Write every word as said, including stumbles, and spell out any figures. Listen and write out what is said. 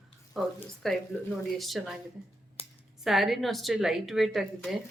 ಹೌದು, sky blue. ನೋಡಿ ಎಷ್ಟು ಚೆನ್ನಾಗಿದೆ. ಸ್ಯಾರಿನೂ ಅಷ್ಟೇ ಲೈಟ್ ವೇಟ್ ಆಗಿದೆ.